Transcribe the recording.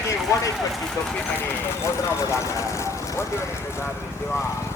ஓடைப்பட்டி தொப்பிமணி மூன்றாவதாக ஓட்டி வருகின்ற சாரதி சிவா.